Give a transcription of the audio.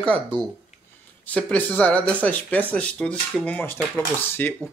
Carregador. Você precisará dessas peças todas que eu vou mostrar para você o